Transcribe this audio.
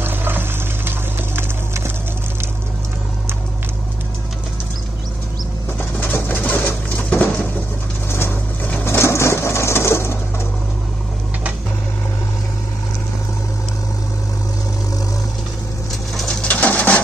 (no speech)